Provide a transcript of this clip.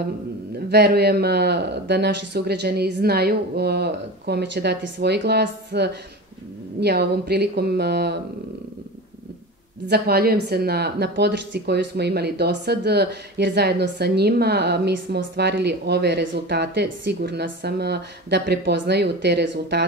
Verujem da naši sugrađani znaju kome će dati svoj glas. Ja ovom prilikom zahvaljujem se na podršci koju smo imali do sad, jer zajedno sa njima mi smo ostvarili ove rezultate. Sigurna sam da prepoznaju te rezultate.